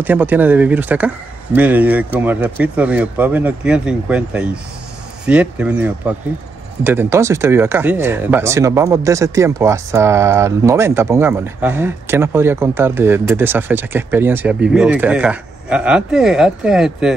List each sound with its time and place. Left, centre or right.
0.0 s speech: centre